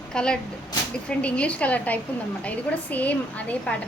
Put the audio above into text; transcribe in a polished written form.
Colour different English colour type ఉందన్నమాట. ఇది కూడా సేమ్ అదే ప్యాటర్న్.